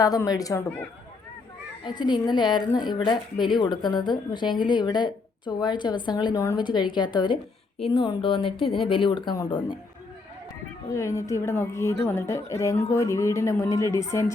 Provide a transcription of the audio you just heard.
പ്രസാദം മേടിച്ചുകൊണ്ട് പോകും. ആക്ച്വലി ഇന്നലെ ആയിരുന്നു ഇവിടെ ബലി കൊടുക്കുന്നത്. പക്ഷേ എങ്കിൽ ഇവിടെ ചൊവ്വാഴ്ച ദിവസങ്ങളിൽ നോൺ വെജ് കഴിക്കാത്തവർ ഇന്ന് കൊണ്ടുവന്നിട്ട് ഇതിന് ബലി കൊടുക്കാൻ കൊണ്ടുവന്നേ. അത് കഴിഞ്ഞിട്ട് ഇവിടെ നോക്കി, ഇത് വന്നിട്ട് രംഗോലി വീടിന്റെ മുന്നിൽ ഡിസൈൻ.